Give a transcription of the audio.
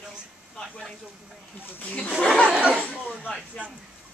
Like when he's older than me. Or like young.